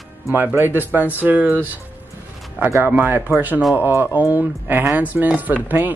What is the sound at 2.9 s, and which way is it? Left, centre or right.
Speech, right.